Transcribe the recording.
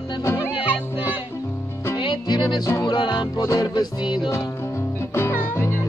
Non ne fanno niente. E tira misura lampo del vestito.